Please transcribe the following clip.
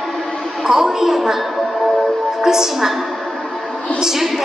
郡山、福島、終点。